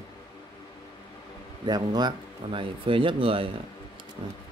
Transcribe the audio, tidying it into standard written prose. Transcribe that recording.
Đẹp không các bác? Con này phê nhất người.